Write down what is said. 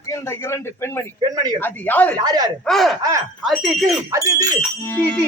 இந்த இரண்டு பெண்மணி. பெண்மணிகள். அது யாரு? யார் யாரு? அதிதி. அதிதி. திதி.